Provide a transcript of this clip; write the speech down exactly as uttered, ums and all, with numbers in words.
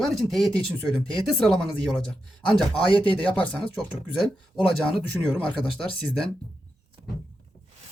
An için T Y T için söylüyorum. T Y T sıralamanız iyi olacak. Ancak A Y T'yi de yaparsanız çok çok güzel olacağını düşünüyorum arkadaşlar sizden.